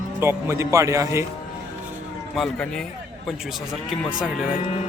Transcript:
टॉपमध्ये पाडे आहे. मालकाने 25,000 किंमत सांगलेली आहे.